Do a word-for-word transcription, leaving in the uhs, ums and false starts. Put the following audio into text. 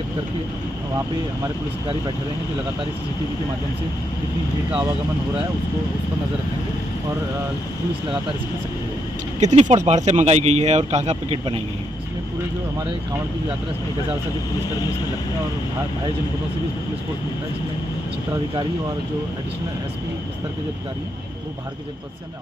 करके वहाँ पे हमारे पुलिस अधिकारी बैठे रहेंगे जो लगातार इस सी C T V के माध्यम से कितनी भीड़ का आवागमन हो रहा है उसको उस पर नज़र रखेंगे और पुलिस लगातार इसमें सक्रिय है। कितनी फोर्स बाहर से मंगाई गई है और कहाँ कहाँ पिकेट बनाई गई है? इसमें पूरे जो हमारे कांवड़ की यात्रा इसमें एक हज़ार से अधिक पुलिसकर्मी इसमें लगते हैं और बाहरी जनपदों से भी इसमें पुलिस फोर्स मिलता है, जिसमें क्षेत्राधिकारी और जो additional S P स्तर के जो अधिकारी हैं वो बाहर के जनपद से हमें।